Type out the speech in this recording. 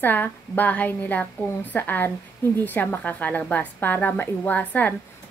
Sa bahay nila kung saan hindi siya makakalabas para maiwasan.